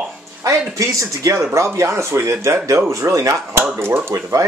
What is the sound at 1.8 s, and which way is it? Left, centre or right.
Speech, right.